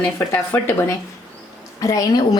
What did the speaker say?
ફટાફટ બને. રાઈને.